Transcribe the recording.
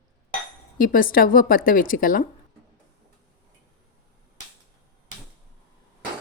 இப்போ ஸ்டவ்வை பற்ற வச்சுக்கலாம்.